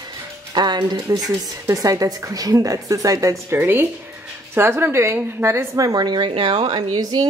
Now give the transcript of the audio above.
And this is the side that's clean, that's the side that's dirty. So that's what I'm doing. That is my morning right now. I'm using